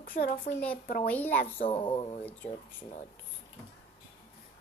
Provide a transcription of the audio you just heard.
Ξέρω, αφού είναι πρωί, λαζό George.